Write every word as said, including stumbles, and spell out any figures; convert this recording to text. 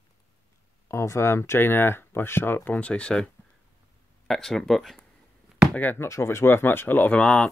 of um, Jane Eyre by Charlotte Bronte. So excellent book. Again, not sure if it's worth much. A lot of them aren't.